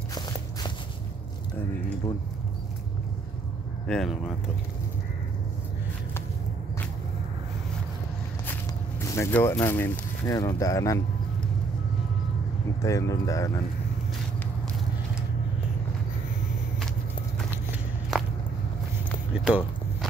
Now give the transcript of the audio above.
Daming ibon. Ayan o mga tol. Nagawa namin, ayan o, daanan. Ito yan doon daanan. Ito.